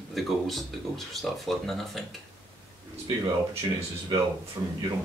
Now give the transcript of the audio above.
The goals will start flooding in, I think. Speaking about opportunities as well, from your own